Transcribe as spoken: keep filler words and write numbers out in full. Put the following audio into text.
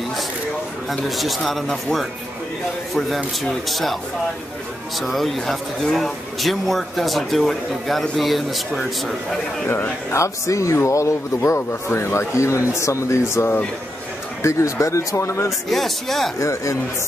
And there's just not enough work for them to excel. So you have to do, gym work doesn't do it. You've got to be in the squared circle. Yeah, I've seen you all over the world refereeing, like even some of these uh, Bigger is Better tournaments. Yes, yeah. Yeah, in